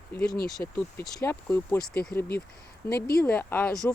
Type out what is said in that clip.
Вірніше, тут під шляпкою польських грибів не біле, а жовте.